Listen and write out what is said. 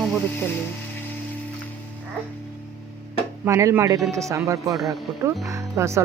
ಬರುತ್ತೆ ಅಲ್ಲಿ. ಮನೇಲಿ ಮಾಡಿರೋಂಥ ಸಾಂಬಾರು ಪೌಡ್ರ್ ಹಾಕ್ಬಿಟ್ಟು. ಸ್ವಲ್ಪ.